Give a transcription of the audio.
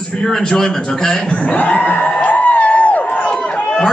For your enjoyment, okay?